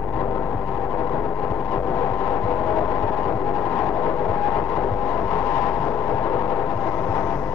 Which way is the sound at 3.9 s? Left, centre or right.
Left.